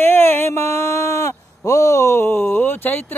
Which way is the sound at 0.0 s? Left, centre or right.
Left.